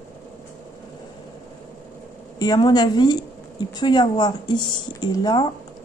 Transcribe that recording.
Et à mon avis, il peut y avoir ici et là.